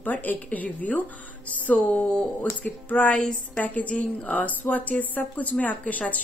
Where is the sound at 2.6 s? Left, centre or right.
Left.